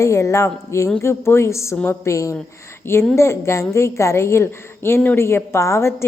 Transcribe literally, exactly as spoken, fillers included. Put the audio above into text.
எல்லாம் எங்கு போய் சுமப்பேன்? எந்த கங்கை கரையில் என்னுடைய பாவத்தை?